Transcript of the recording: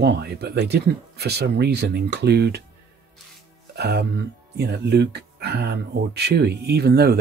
Why, but they didn't, for some reason, include, you know, Luke, Han or Chewie, even though